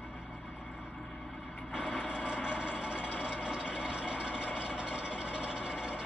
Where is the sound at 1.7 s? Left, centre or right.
Right.